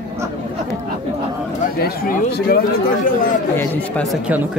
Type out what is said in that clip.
Chega lá, já tá gelado. Aí a gente passa aqui, ó, no